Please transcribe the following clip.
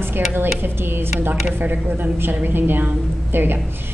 Scare of the late 50s when Dr. Frederick Wortham shut everything down. There you go.